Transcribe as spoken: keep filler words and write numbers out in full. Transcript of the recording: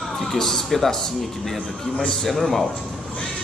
Fica esses pedacinhos aqui dentro aqui, mas é normal.